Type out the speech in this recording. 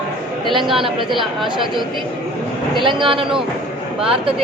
తెలంగాణ ప్రజల ఆశాజ్యోతి, తెలంగాణను భారతదేశ.